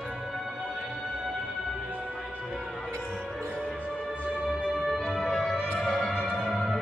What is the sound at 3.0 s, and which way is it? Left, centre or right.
Music, centre.